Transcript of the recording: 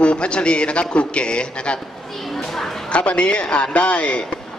รูพัชรีนะครับครูเก๋นะครับ ครับอันนี้อ่านได้